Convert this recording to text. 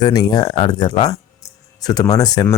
நீங்கள் அடைஞ்சிடலாம். சுத்தமான செம்மண்.